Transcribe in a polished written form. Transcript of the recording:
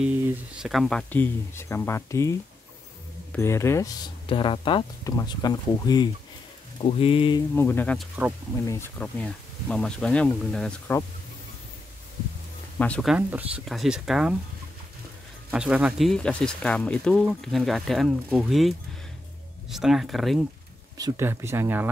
Sekam padi beres, sudah rata, dimasukkan kuhi. Kuhi menggunakan skrup, ini skrupnya, memasukkannya menggunakan skrup. Masukkan terus kasih sekam, masukkan lagi, kasih sekam. Itu dengan keadaan kuhi setengah kering sudah bisa nyala.